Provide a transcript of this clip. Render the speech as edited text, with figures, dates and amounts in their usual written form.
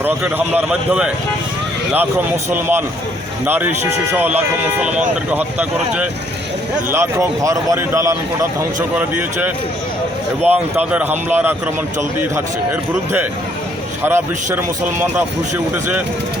Rocket হামলার মাধ্যমে লাখো মুসলমান, নারী শিশু সহ লাখো মুসলমানদেরকে হত্যা করেছে, লাখো ঘর বাড়ি দালান কোঠা ধ্বংস করে দিয়েছে এবং তাদের হামলার আক্রমণ চলতেই থাকছে। এর বিরুদ্ধে সারা বিশ্বের মুসলমানরা ফুঁসে উঠেছে।